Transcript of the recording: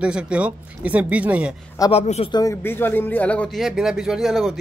देख सकते हो इसमें बीज नहीं है। अब आप लोग सोचते होंगे कि बीज वाली इमली अलग होती है, बिना बीज वाली अलग होती है।